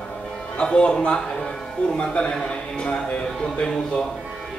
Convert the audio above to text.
la forma, pur mantenendo il contenuto.